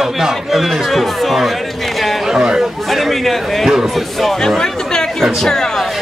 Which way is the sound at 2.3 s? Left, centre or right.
Centre.